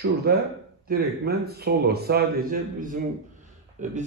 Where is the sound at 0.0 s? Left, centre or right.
Right.